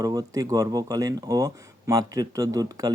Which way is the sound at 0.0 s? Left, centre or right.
Centre.